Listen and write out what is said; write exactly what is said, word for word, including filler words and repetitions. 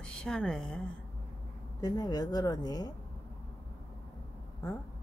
희한해. 너네 왜 그러니? 어?